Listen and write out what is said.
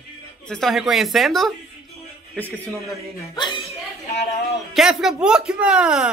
Vocês estão reconhecendo? Eu esqueci o nome da menina. Carol. Kéfera Buchmann!